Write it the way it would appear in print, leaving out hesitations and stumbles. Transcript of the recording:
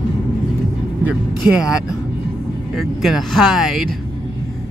Their cat. They're gonna hide.